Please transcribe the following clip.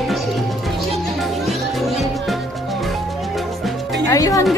Are you hungry?